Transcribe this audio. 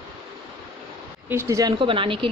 इस डिज़ाइन को बनाने के